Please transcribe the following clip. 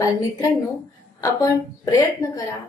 बालमित्रांनो, आपण प्रयत्न करा.